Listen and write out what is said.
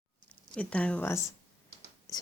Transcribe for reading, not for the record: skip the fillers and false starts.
Вітаю вас!